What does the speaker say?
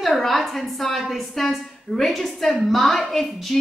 The right hand side there stands register MyFG